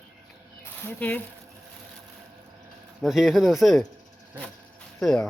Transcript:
Nathi. Nathi xwb no xwb. Xwb.